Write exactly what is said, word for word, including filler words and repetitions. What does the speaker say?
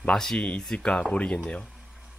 맛이 있을까 모르겠네요.